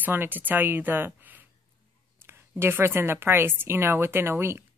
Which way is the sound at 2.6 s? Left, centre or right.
Right.